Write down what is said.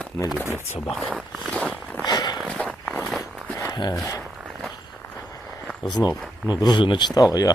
Не люблять собак. Знов, ну, дружина читала, я.